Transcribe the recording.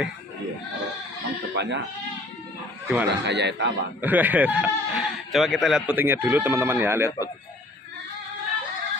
Iya, emang depannya gimana? Kayak eta, Bang. Coba kita lihat putingnya dulu teman-teman ya, lihat bagus.